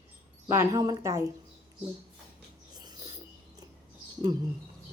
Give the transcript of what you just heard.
บ้านเฮามันไกล